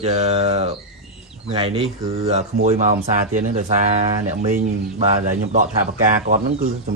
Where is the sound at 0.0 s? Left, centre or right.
Right.